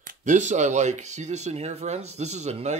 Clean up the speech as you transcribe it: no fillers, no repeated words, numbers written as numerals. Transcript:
This I like. See this in here, friends? This is a nice